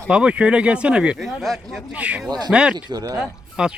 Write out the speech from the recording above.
Baba şöyle gelsene bir. Mert. Az.